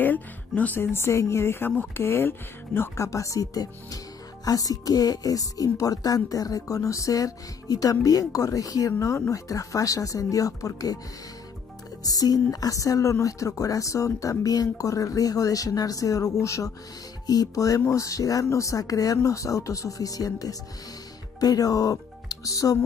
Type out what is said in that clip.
Él nos enseñe, dejamos que Él nos capacite. Así que es importante reconocer y también corregir, ¿no?, nuestras fallas en Dios, porque sin hacerlo nuestro corazón también corre el riesgo de llenarse de orgullo y podemos llegarnos a creernos autosuficientes. Pero somos